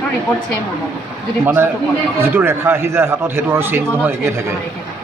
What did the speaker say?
Report same ওলাব যদি মানে পিছতো কৰে। যিটো ৰেখা আহি যায় হাতত, সেইটো আৰু চেঞ্জ নহয়, একেই থাকে। একে থাকে।